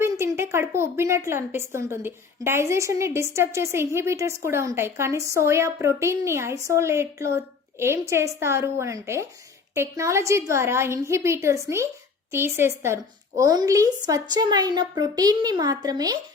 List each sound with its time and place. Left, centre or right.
0.0 s a woman's voice: centre